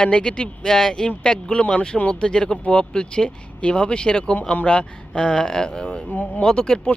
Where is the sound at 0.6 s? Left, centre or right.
Centre.